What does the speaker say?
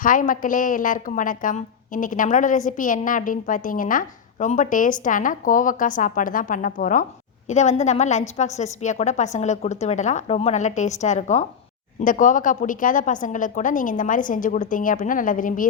Hi மக்களே, எல்லாருக்கும் வணக்கம். இன்றைக்கி நம்மளோட ரெசிபி என்ன அப்படின்னு பார்த்தீங்கன்னா, ரொம்ப டேஸ்ட்டான கோவக்காய் சாப்பாடு தான் பண்ண போகிறோம். இதை வந்து நம்ம லஞ்ச் பாக்ஸ் ரெசிபியாக கூட பசங்களுக்கு கொடுத்து விடலாம். ரொம்ப நல்லா டேஸ்ட்டாக இருக்கும். இந்த கோவக்காய் பிடிக்காத பசங்களுக்கு கூட நீங்கள் இந்த மாதிரி செஞ்சு கொடுத்தீங்க அப்படின்னா நல்லா விரும்பி.